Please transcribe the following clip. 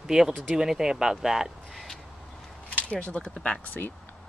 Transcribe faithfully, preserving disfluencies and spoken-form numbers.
be able to do anything about that. Here's a look at the back seat.